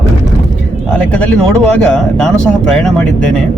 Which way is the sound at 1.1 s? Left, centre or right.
Centre.